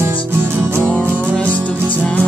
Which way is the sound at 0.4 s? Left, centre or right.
Right.